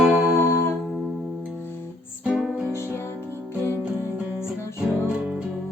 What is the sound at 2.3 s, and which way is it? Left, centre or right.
Music, centre.